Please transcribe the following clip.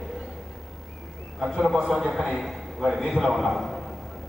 ఖర్చుల కోసం చెప్పని వాడి వీధిలో ఉన్నారు.